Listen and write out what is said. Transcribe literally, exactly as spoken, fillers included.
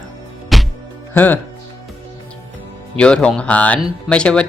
เฮ้อ โยถงหานไม่ใช่ว่า